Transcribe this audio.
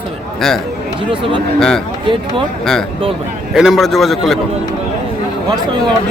হ্যাঁ। 07 84 55। এই নাম্বারে যোগাযোগ করলে পাবো। হোয়াটসঅ্যাপে।